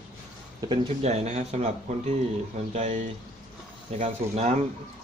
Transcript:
จะเป็นชุดใหญ่นะครับสำหรับคนที่สนใจ ในการสูบน้ำ